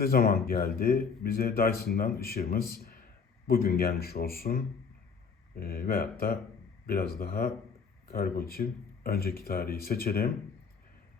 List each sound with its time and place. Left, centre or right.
0.0 s speech: left